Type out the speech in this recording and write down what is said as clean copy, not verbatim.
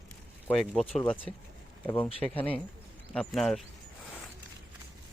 কয়েক বছর বাঁচে এবং সেখানে আপনার।